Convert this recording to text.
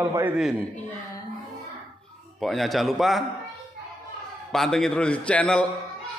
Faidin. Iya. Pokoknya jangan lupa pantengin terus di channel.